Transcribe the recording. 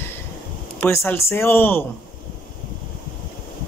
Pues salseo.